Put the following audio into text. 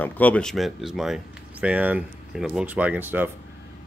Kolbenschmidt is my fan, you know, Volkswagen stuff.